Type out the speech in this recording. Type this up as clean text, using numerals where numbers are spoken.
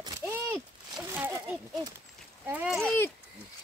Eight. Eight, eight, eight. Eight.